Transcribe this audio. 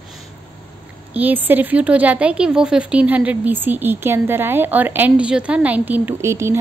ये इससे रिफ्यूट हो जाता है कि वो 1500 BCE के अंदर आए और एंड जो था 19 टू 18।